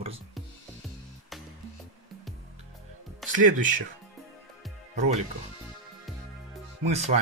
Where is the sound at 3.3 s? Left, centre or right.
Right.